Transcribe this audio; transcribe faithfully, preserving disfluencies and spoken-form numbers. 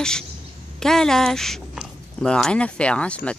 Kalash. Bah, rien à faire hein, ce matin.